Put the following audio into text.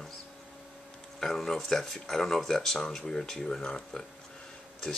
I don't know if that sounds weird to you or not, but this.